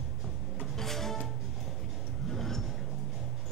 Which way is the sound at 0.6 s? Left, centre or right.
Centre.